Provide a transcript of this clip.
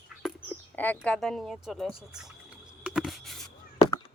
এক গাদা নিয়ে চলে এসেছে।